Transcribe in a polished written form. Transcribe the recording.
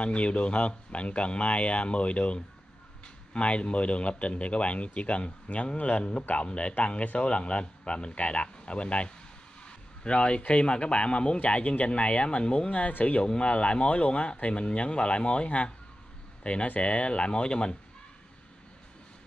Nhiều đường hơn, bạn cần may 10 đường, may 10 đường lập trình thì các bạn chỉ cần nhấn lên nút cộng để tăng cái số lần lên và mình cài đặt ở bên đây. Rồi khi mà các bạn mà muốn chạy chương trình này á, mình muốn sử dụng lại mối luôn á, thì mình nhấn vào lại mối ha, thì nó sẽ lại mối cho mình.